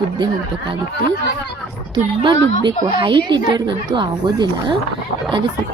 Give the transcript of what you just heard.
ಮುಂದೆ ಹೋಗಬೇಕಾಗುತ್ತೆ. ತುಂಬ ನುಗ್ಗಬೇಕು. ಹೈಟ್ ಇದ್ದವ್ರಿಗಂತೂ ಆಗೋದಿಲ್ಲ. ಅದು ಸ್ವಲ್ಪ.